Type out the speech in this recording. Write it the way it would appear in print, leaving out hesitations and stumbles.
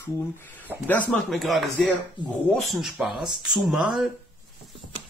Tun. Das macht mir gerade sehr großen Spaß, zumal